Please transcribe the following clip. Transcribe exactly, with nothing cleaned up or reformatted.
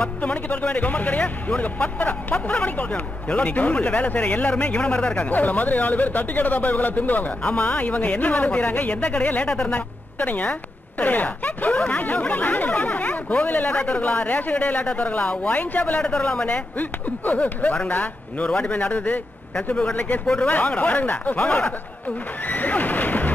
பத்து மணிக்கு திறக்க வேண்டிய கவர்மெண்ட் கடையை இவனுக்கு பத்தரை பத்தரை மணிக்கு திறக்கிறாங்க. எல்லாம் கவர்மெண்ட்ல வேலை செய்யற எல்லாருமே இவன மாதிரி தான் இருக்காங்க. உங்களை மாதிரி நாலு பேர் தட்டி கேட்டதாப்பா இவங்கள திருந்துவாங்க. ஆமா, இவங்க என்ன வேலை செய்யறாங்க? எந்த கடையை லேட்டா திறந்தாங்க? கடைங்க கோவில லேட்டா திறக்கலாம், ரேஷன் கடையில லேட்டா திறக்கலாம், ஒயின் ஷாப் லேட்டா திறக்கலாம். அண்ணே பாருங்கடா, இன்னொரு வாட்டி போய் நடந்தது கன்சூமர் கோர்ட்ல கேஸ் போட்டுருவேன். வாங்கடா. வாங்கடா. வாங்கடா.